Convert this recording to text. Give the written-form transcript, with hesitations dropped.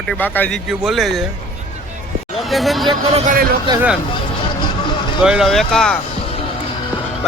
બાકાજી ક્યુ બોલે છે. Location check કરો ખાલી, લોકેશન જોઈ લો વેકા.